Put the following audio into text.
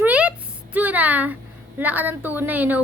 Treats! Tuna! Wala ka ng tuna eh.